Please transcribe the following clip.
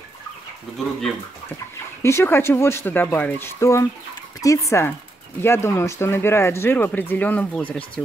К другим. Еще хочу вот что добавить, что птица, я думаю, что набирает жир в определенном возрасте.